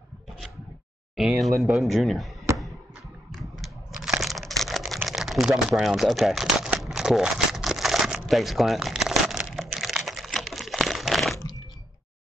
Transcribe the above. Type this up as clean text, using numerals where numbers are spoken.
And Lynn Bowden Jr. He's on the Browns. Okay, cool. Thanks, Clint.